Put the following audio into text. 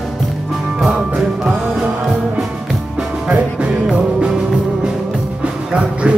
Mountain Mama, take me home. Country.